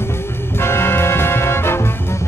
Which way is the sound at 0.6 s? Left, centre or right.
Left.